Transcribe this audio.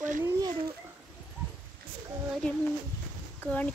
വലിയൊരു കാര്യം.